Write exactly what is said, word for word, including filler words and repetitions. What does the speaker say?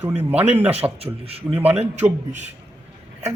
উনি মানেন না সাতচল্লিশ, উনি মানেন চব্বিশ।